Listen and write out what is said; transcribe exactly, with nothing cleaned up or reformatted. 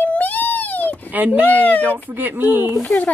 Me! And me, don't forget me. Who cares about